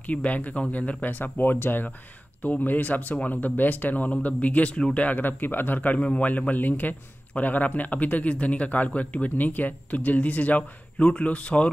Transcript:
Bank account के अंदर पैसा पहुंच जाएगा। तो मेरे हिसाब से one of the best and one of the biggest लूट है। अगर आपके आधार कार्ड में mobile number link है और अगर आपने अभी तक इस धनिका कार्ड को एक्टिवेट नहीं किया है तो जल्दी से जाओ लूट लो। 100